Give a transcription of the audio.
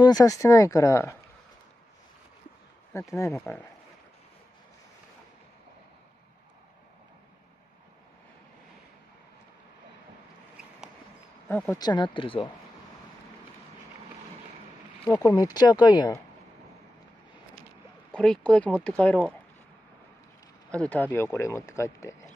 粉させてないから、なってないのかな。あ、こっちはなってるぞ。うわ、これめっちゃ赤いやん。これ一個だけ持って帰ろう。あと食べよう、これ持って帰って。